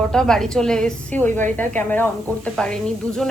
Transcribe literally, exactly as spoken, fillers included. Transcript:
ওটা বাড়ি চলে এসেছি, ওই বাড়িতে আর ক্যামেরা অন করতে পারিনি। দুজন।